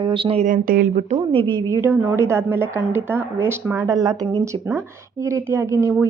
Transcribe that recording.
ಪ್ರಯೋಜನ ಇದೆ ಅಂತ ಹೇಳ್ಬಿಟ್ಟು. ನೀವು ಈ ವಿಡಿಯೋ ನೋಡಿದಾದಮೇಲೆ ಖಂಡಿತ ವೇಸ್ಟ್ ಮಾಡಲ್ಲ ತೆಂಗಿನ ಚಿಪ್ಪನ್ನ. ಈ ರೀತಿಯಾಗಿ ನೀವು.